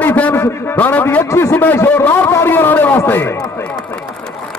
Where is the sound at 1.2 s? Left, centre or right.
Left.